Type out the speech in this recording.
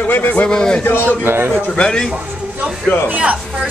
Wait. Ready? Go.